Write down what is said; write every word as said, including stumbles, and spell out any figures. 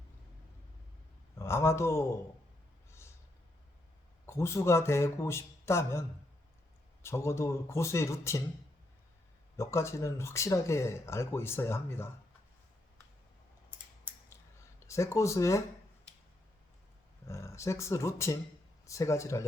어, 아마도 고수가 되고 싶다면 적어도 고수의 루틴 몇 가지는 확실하게 알고 있어야 합니다. 섹고수의 어, 섹스 루틴 세 가지를 알려.